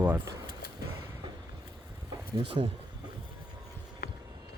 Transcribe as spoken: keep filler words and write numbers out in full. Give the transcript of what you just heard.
Watu. You see?